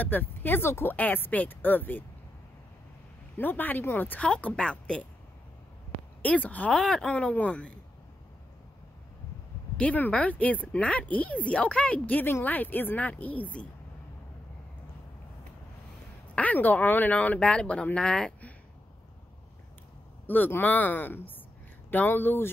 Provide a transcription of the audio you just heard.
The physical aspect of it. Nobody want to talk about that. It's hard on a woman. Giving birth is not easy, okay? Giving life is not easy. I can go on and on about it, but I'm not. Look, moms, don't lose